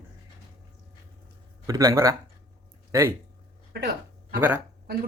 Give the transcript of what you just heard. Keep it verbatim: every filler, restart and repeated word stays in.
குட்டி பிள்ளை, இங்கே பாரா. ஏய். பட்டு. இங்கே பாரா. கொஞ்சம்.